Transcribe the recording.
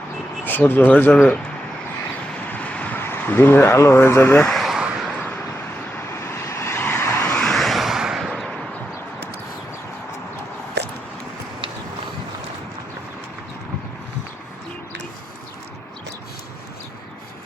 সূর্য হয়ে যাবে, দিনের আলো হয়ে যাবে।